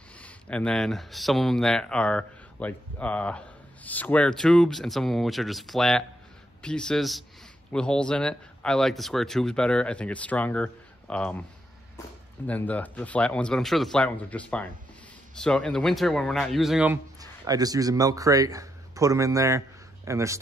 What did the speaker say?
And then some of them that are like square tubes and some of them which are just flat pieces with holes in it. I like the square tubes better. I think it's stronger than the flat ones, but I'm sure the flat ones are just fine. So in the winter when we're not using them, I just use a milk crate, put them in there, and they're